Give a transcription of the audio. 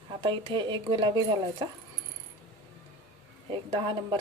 आता इथे एक गुलाबी घालायचा, एक 10 नंबर.